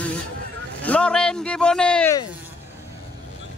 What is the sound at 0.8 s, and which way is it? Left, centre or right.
A man's voice, centre.